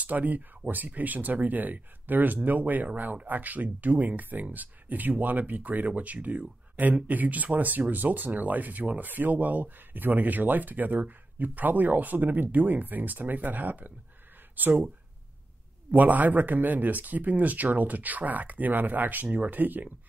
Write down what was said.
Study or see patients every day. There is no way around actually doing things if you want to be great at what you do. And if you just want to see results in your life, if you want to feel well, if you want to get your life together, you probably are also going to be doing things to make that happen. So what I recommend is keeping this journal to track the amount of action you are taking.